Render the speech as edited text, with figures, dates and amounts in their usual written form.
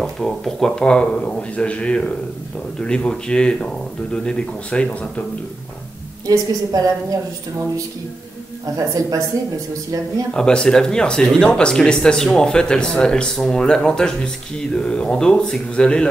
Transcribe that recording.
Alors pourquoi pas envisager de l'évoquer, de donner des conseils dans un tome 2. Voilà. Et est-ce que c'est pas l'avenir justement du ski ? Enfin, c'est le passé, mais c'est aussi l'avenir. Ah bah c'est l'avenir, c'est évident, parce que les stations, en fait, elles sont. L'avantage du ski de rando, c'est que vous allez